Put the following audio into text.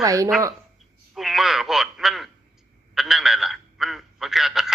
ไหวเนาะ กุมมือโพด มันเป็นจั่งใดล่ะ มันบางเทื่อก็ค